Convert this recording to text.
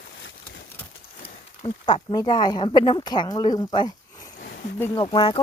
มันตัดไม่ได้ค่ะมันเป็นน้ำแข็งลืมไป ดึงออกมาก็